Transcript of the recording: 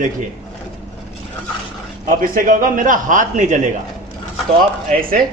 देखिए अब इससे क्या होगा, मेरा हाथ नहीं जलेगा। तो आप ऐसे।